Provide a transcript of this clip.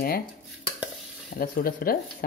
நல்லா சுட சுட.